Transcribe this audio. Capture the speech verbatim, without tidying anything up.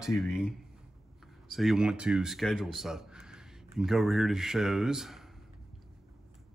T V. So you want to schedule stuff. You can go over here to shows.